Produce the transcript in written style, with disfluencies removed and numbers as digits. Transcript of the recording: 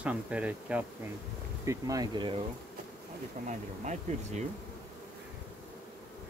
Am împerecheat un pic mai greu, adică mai greu, mai târziu.